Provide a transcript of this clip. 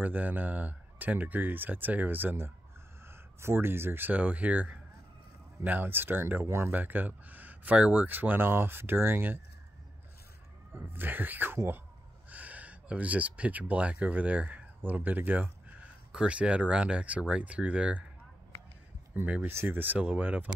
More than 10 degrees. I'd say it was in the 40s or so here. Now it's starting to warm back up. Fireworks went off during it. Very cool. It was just pitch black over there a little bit ago. Of course, the Adirondacks are right through there. You maybe see the silhouette of them.